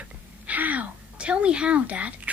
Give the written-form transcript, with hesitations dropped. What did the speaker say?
How? Tell me how, Dad.